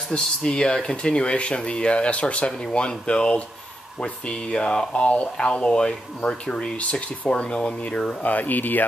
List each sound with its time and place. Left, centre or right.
0.1 s speech: left
7.7 s speech: left